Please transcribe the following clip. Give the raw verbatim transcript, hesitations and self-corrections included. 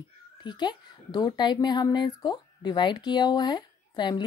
ठीक है, दो टाइप में हमने इसको डिवाइड किया हुआ है, फैमिली।